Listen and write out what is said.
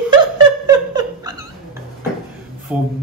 For.